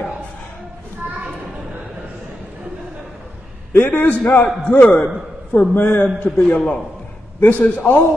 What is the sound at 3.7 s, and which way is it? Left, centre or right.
Speech, left.